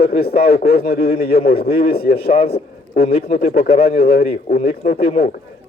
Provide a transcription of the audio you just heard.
Христа у кожної людини є можливість, є шанс уникнути покарання за гріх, уникнути мук.